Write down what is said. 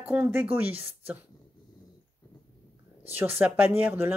D'égoïste sur sa panière de.